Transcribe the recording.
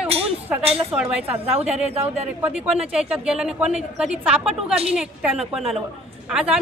होऊन सगळ्याला सोडवायचा, जाऊ द्या रे, जाऊ द्या रे. कधी कोणाच्या याच्यात गेला नाही, कोणी कधी चापट उगारली नाही त्यानं कोणाला. आज.